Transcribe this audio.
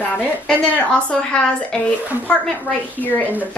About it. And then it also has a compartment right here in the